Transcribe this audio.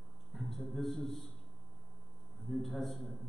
He said, this is the New Testament.